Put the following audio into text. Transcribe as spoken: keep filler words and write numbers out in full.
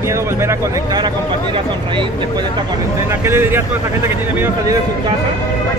Miedo volver a conectar, a compartir, a sonreír después de esta cuarentena. ¿Qué le dirías tú a esa gente que tiene miedo a salir de su casa?